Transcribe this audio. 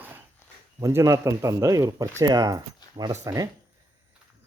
ಮಂಜುನಾಥ್ ಅಂತಂದು ಇವ್ರ ಪರಿಚಯ ಮಾಡಿಸ್ತಾನೆ.